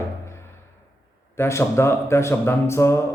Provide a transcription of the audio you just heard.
त्या शब्दांचं.